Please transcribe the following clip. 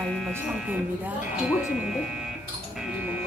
있는 것이 상태입니다. 그거 치는데?